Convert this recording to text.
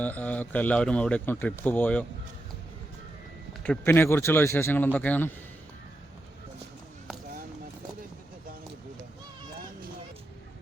ഒക്കെ എല്ലാവരും എവിടേക്കും ട്രിപ്പ് പോയോ? ട്രിപ്പിനെ കുറിച്ചുള്ള വിശേഷങ്ങൾ എന്തൊക്കെയാണ്?